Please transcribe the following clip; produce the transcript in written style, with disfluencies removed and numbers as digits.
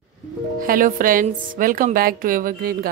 Hello friends, welcome back to Evergreen.